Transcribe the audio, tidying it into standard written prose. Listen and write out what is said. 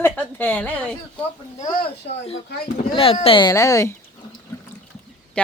แล้วแต่เลย ซื้อกบเด้อ ซอยบ่ไข่เด้อ แล้วแต่เลย